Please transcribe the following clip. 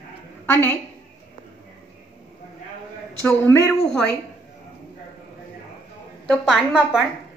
અને જો ઉમેરવું હોય તો પાનમાં પણ.